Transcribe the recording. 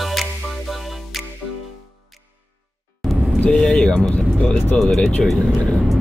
Sí, ya llegamos. Es todo derecho y ya.